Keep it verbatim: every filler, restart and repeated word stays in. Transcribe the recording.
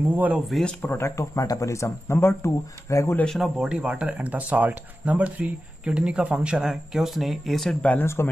Removal of waste product of metabolism. Number two, regulation of body water and the salt. Number three, kidney का function है कि उसने acid balance को।